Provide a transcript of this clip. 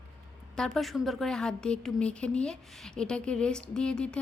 তারপর সুন্দর করে হাত দিয়ে একটু মেখে নিয়ে এটাকে রেস্ট দিয়ে দিতে।